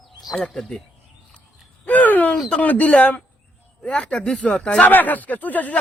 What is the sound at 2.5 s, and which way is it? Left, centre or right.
Speech, left.